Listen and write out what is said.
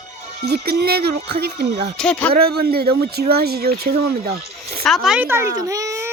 이제 끝내도록 하겠습니다. 여러분들 너무 지루하시죠? 죄송합니다. 아, 빨리빨리 좀 해.